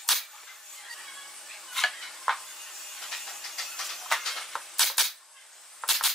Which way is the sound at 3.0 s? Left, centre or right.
Centre.